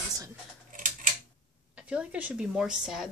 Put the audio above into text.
I feel like I should be more sad.